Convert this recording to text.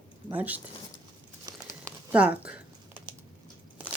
Бачите? Так.